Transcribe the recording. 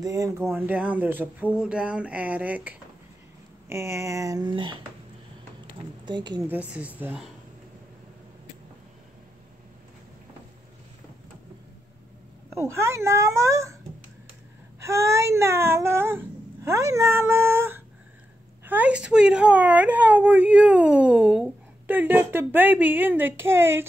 Then going down, there's a pull down attic, and I'm thinking this is the, oh, hi, Nala. Hi, Nala. Hi, Nala. Hi, sweetheart. How are you? They left the baby in the cage.